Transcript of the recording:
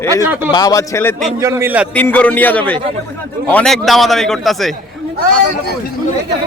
এই বাবা ছেলে তিনজন মিলা তিন গরু নিয়ে যাবে, অনেক দামাদামি করতেছে।